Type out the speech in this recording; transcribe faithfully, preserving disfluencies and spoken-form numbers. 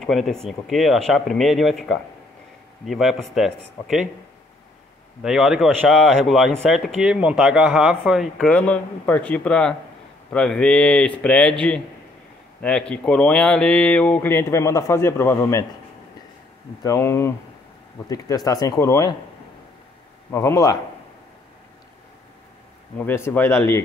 quarenta e cinco, ok? Achar a primeira e vai ficar. E vai para os testes, ok? Daí a hora que eu achar a regulagem certa aqui, montar a garrafa e cano e partir pra, pra ver spread, né? Que coronha ali o cliente vai mandar fazer provavelmente. Então vou ter que testar sem coronha. Mas vamos lá. Vamos ver se vai dar liga.